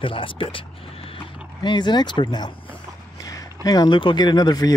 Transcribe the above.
The last bit. And he's an expert now. Hang on, Luke, I'll get another for you.